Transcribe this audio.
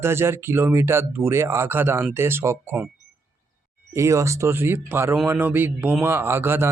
হাজার কিলোমিটার দূরে আঘাত আনতে সক্ষম। এই অস্ত্রটি পারমাণবিক বোমা আঘাত।